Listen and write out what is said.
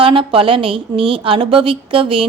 பலனை நீ அனுபவிக்க.